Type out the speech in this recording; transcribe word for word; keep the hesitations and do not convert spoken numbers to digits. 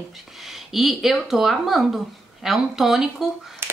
E eu tô amando. É um tônico.